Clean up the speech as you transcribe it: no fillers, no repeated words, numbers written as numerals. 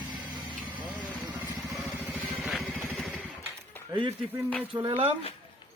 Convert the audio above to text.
এই টিফিন নিয়ে চলে এলাম।